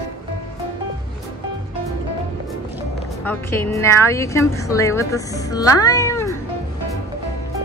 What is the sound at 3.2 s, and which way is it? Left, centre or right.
A woman's voice, centre.